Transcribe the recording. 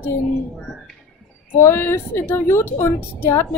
Den Wolf interviewt und der hat mir